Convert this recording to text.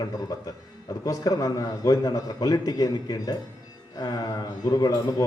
Control ಬರ್ತದೆ. ಅದಕ್ಕೋಸ್ಕರ ನಾನು ಗೋವಿಂದಣ್ಣ ಹತ್ರ ಕ್ವಾಲಿಟಿಗೆ ಏನಕ್ಕೆ ಗುರುಗಳ ಅನುಭವ.